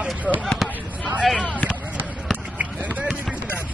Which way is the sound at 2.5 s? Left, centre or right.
Right.